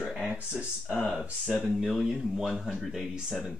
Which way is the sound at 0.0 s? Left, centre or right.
Centre.